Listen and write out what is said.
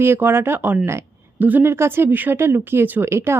বিয়ে করাটা অন্যায়। দুজনের কাছে বিষয়টা লুকিয়েছো, এটা।